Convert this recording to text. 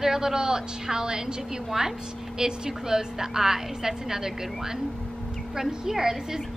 Another little challenge, if you want, is to close the eyes. That's another good one. From here, this is